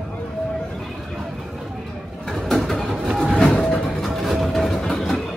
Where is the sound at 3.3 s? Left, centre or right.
Centre.